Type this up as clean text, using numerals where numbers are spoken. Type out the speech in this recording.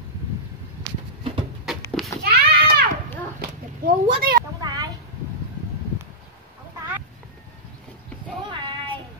Sao? Ngu quá đi. Trọng tài. Trọng tài. Xuống mày.